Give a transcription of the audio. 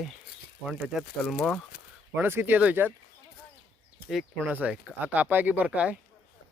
पण त्याच्यात कलम फणस किती येतो याच्यात? एक फणस आहे. हा कापाय की बरं काय?